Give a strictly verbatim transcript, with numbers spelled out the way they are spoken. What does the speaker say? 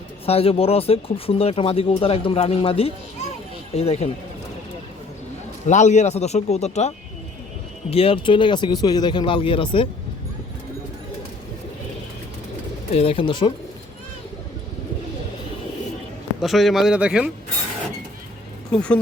সাইজও বড় আছে, খুব সুন্দর একটা মাদি কবুতর, একদম রানিং মাদি। এই দেখেন লাল গিয়ার আছে দর্শক, কবুতরটা গিয়ার চলে গেছে কিছু, এই যে দেখেন লাল গিয়ার আছে। এই দেখেন দর্শক, দর্শক এই যে মাদিটা দেখেন খুব সুন্দর।